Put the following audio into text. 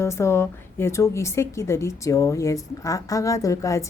예, 조기 새끼들 있죠. 예, 아가들까지.